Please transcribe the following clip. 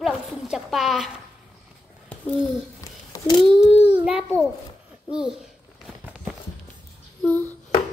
กล่องสุ่มจากปลา นี่ นี่หน้าปก นี่ นี่